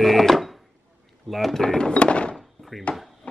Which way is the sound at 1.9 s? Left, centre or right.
Left.